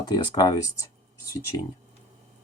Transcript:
Яскравість свічіння.